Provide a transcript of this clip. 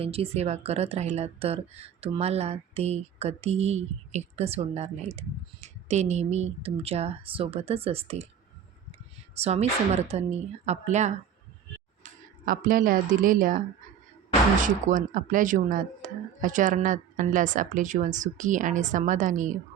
त्यांची सेवा करत राहिलात तर तुम्हाला ते कधीही एकटं सोडणार नाहीत. ते नेहमी तुमच्या सोबतच असतील. स्वामी समर्थांनी आपल्याला दिलेल्या ही शिकवण आपल्या जीवनात आचरणात आणल्यास आपले जीवन सुखी आणि समाधानी.